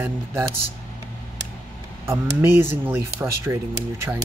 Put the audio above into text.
that's amazingly frustrating when you're trying